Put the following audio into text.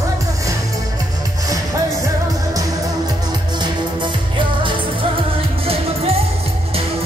Hey girl, your eyes are burning, day.